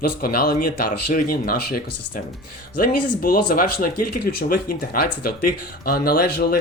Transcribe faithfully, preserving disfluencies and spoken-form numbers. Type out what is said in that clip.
Вдосконаленні та розширенні нашої екосистеми. За місяць було завершено кілька ключових інтеграцій, до тих а, належали.